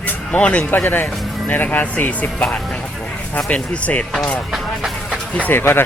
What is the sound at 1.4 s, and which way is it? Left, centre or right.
Speech, left.